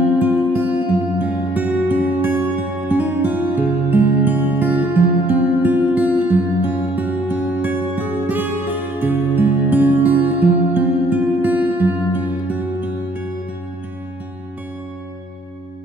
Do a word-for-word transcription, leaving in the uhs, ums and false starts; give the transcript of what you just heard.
(no speech)